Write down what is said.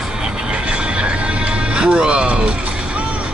Bro.